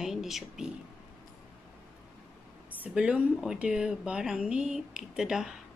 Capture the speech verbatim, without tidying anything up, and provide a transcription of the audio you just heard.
Di Shopee. Sebelum order barang ni, kita dah